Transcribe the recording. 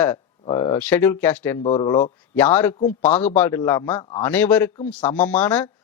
schedule caste என்பவர்களோ யாருக்கும் பாகுபாடு இல்லாம அனைவருக்கும் சமமான